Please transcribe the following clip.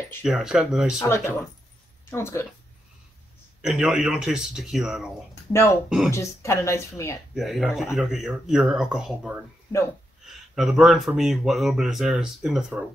Yeah, it's got the nice. I like that one. That one's good. And you don't taste the tequila at all. No, which is kind of nice for me. Yeah, you don't get your alcohol burn. No. Now the burn for me, what little bit is there, is in the throat.